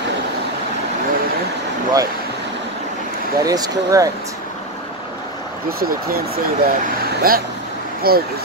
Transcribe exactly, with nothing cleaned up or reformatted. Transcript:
You know what I mean? Right. That is correct. Just so they can't say that that part is.